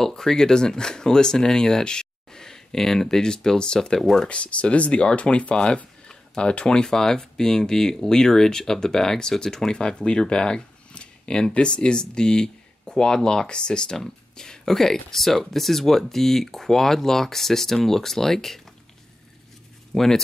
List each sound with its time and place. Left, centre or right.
0.0 s speech: centre
4.3 s speech: left; by 18.6 s centre
19.9 s speech: centre